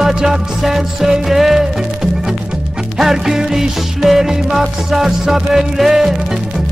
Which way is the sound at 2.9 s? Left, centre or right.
Centre.